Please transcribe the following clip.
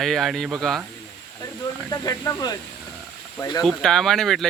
आहे आणि बघा, खूप टायमाने भेटला.